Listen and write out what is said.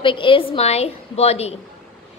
Is my body.